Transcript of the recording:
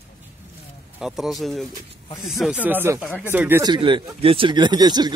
Отражение. Все, все, все, все, кечиргиле, кечиргиле, кечиргиле.